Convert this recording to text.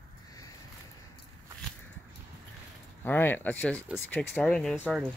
All right, let's kick start and get it started.